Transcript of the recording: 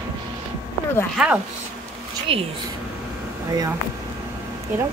Under the house. Jeez. Oh, yeah. You don't.